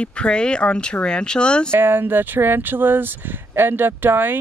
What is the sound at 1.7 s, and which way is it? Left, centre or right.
Speech, right.